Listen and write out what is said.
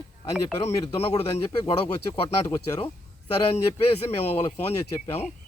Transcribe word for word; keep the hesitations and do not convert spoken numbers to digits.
అని చెప్పారు. మీరు దున్నకూడదు అని చెప్పి గొడవకు వచ్చి కొట్టనాటుకు వచ్చారు. సరే అని చెప్పేసి మేము వాళ్ళకి ఫోన్ చేసి చెప్పాము.